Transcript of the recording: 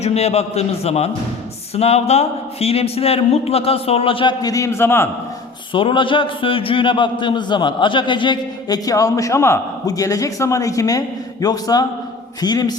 Cümleye baktığımız zaman sınavda fiilimsiler mutlaka sorulacak dediğim zaman sorulacak sözcüğüne baktığımız zaman acak ecek eki almış ama bu gelecek zaman eki mi yoksa fiilimsi